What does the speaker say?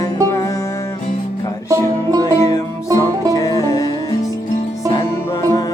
Gelmem. Karşındayım son kez. Sen bana.